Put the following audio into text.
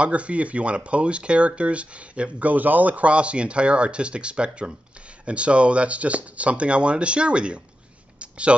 If you want to pose characters, it goes all across the entire artistic spectrum. And so that's just something I wanted to share with you. So.